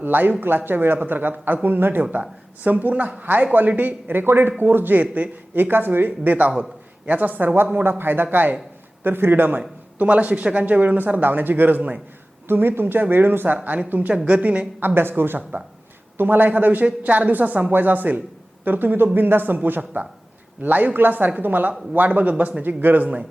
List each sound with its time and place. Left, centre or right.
0.0 s a man's voice: right
2.6 s a man's voice: right
6.1 s a man's voice: right
9.6 s a man's voice: right
12.5 s a man's voice: right
14.3 s a woman's voice: right
14.8 s a man's voice: right